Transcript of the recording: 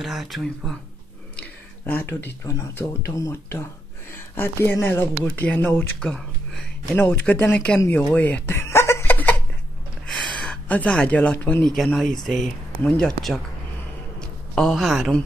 Karácsonyfa. Látod, itt van az automata. Hát ilyen elavult, ilyen ócska. Ilyen ócska, de nekem jó, érted? Az ágy alatt van, igen, a izé. Mondjad csak. A három.